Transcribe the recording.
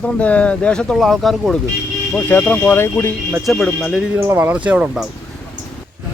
ദേശത്തുള്ള ആൾക്കാർക്ക് കൊടുക്കും. അപ്പോൾ ക്ഷേത്രം കുറേ കൂടി മെച്ചപ്പെടും, നല്ല രീതിയിലുള്ള വളർച്ച അവിടെ ഉണ്ടാകും.